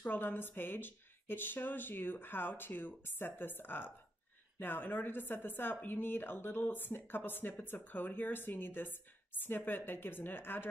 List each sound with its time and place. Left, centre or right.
0.0 s a woman's voice: left